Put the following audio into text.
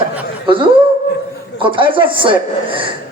হুজুর কোথায় যাচ্ছে?